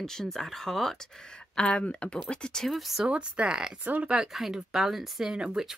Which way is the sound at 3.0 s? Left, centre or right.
Right.